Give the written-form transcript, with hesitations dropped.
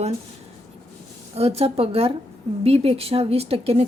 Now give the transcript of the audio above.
अचा पगार बीपेक्षा 20 टक्क्याने.